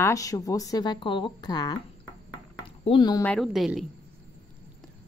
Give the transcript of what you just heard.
Acho, você vai colocar o número dele.